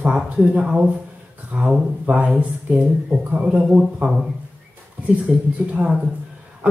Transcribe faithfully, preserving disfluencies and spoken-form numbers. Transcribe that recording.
Farbtöne auf, grau, weiß, gelb, ocker oder rotbraun. Sie treten zutage.